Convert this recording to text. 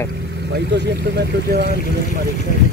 Ahí 200 metros lleva dándole, marica.